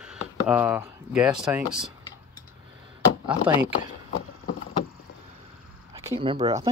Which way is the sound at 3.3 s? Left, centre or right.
Centre.